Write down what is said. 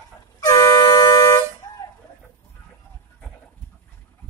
(no speech)